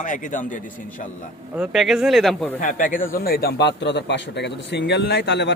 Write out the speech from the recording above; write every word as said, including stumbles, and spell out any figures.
একই দাম দিয়ে দিছি ইনশাল্লাহ। অর্থাৎ প্যাকেজ নিলে এই দাম পড়বে। হ্যাঁ, প্যাকেজের জন্য এই দাম বাহাত্তর হাজার পাঁচশো টাকা। যদি সিঙ্গেল নাই তাহলে।